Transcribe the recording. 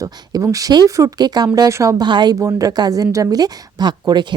এবং সেই fruit cake আমরা সব ভাই বোনরা কাজিনরা মিলে ভাগ করে খেতাম।